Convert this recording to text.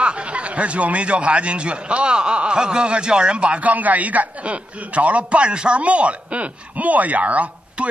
这九迷就爬进去了。他哥哥叫人把缸盖一盖，找了半扇磨来，磨眼儿啊。